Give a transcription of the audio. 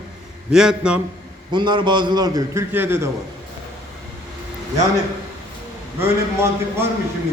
Vietnam, bunlar bazılar diyor. Türkiye'de de var. Yani böyle bir mantık var mı şimdi?